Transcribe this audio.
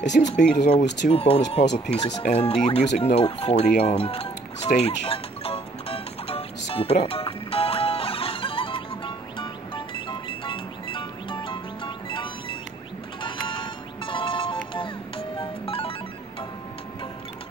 It seems to be there's always two bonus puzzle pieces and the music note for the stage. Scoop it up.